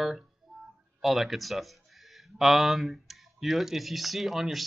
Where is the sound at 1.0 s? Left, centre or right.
Centre.